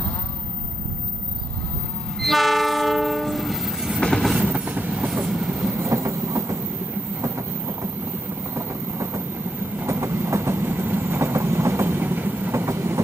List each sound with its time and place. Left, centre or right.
2.2 s train: centre
4.5 s train: centre
5.2 s train: centre
5.8 s train: right
8.5 s vehicle: right
9.8 s train: right
12.5 s train: right